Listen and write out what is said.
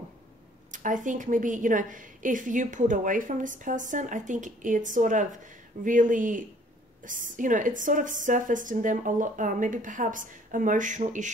I think maybe, you know, if you pulled away from this person, I think it sort of really, you know, it sort of surfaced in them a lot, maybe perhaps emotional issues.